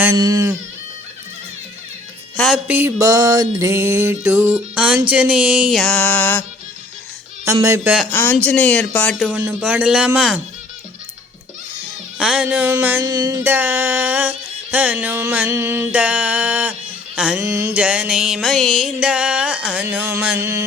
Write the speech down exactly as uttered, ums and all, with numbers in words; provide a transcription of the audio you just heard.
Happy birthday to Anjaneya. நம்ம இப்போ ஆஞ்சநேயர் பாட்டு ஒன்று பாடலாமா? அனுமந்தா ஹனுமந்தா அஞ்சனை மைந்தா அனுமந்தா.